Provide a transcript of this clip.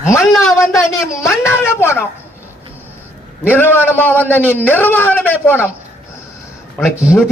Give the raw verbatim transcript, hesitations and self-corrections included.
மண்ணா வந்த நீ மண்ணாவே போனோம். நிர்வாணமா வந்த நீ நிர்வாணமே போனோம். உனக்கு எது?